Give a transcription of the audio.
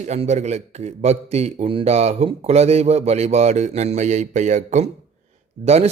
அன்பர்களுக்கு பக்தி உண்டாகும். குலதெய்வ வழிபாடு நன்மையை பயக்கும். தனுசு.